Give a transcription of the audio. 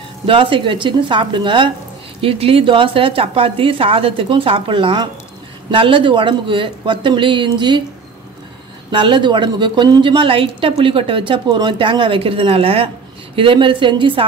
தோசைக்கு வச்சுன்னு சாப்பிடுங்க. இட்லி, தோசை, சப்பாத்தி, சாதத்துக்கும் சாப்பிட்லாம். நல்லது உடம்புக்கு. கொத்தமல்லி, இஞ்சி நல்லது உடம்புக்கு. கொஞ்சமாக லைட்டாக புளிக்கொட்டை வச்சா போகிறோம் தேங்காய் வைக்கிறதுனால. இதேமாதிரி செஞ்சு.